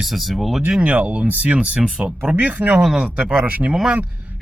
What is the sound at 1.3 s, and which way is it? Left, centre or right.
Speech, right.